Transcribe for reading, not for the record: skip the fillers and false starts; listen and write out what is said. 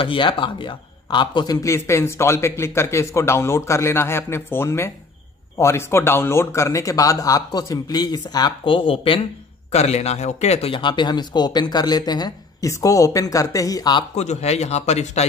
वही ऐप आ गया। आपको सिंपली इस पे इंस्टॉल पे क्लिक करके इसको डाउनलोड कर लेना है अपने फ़ोन में, और इसको डाउनलोड करने के बाद आपको सिंपली इस ऐप को ओपन कर लेना है। ओके, तो यहाँ पे हम इसको ओपन कर लेते हैं। इसको ओपन करते ही आपको जो है यहाँ पर इस टाइप